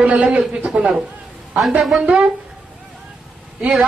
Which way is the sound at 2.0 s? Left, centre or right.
Right.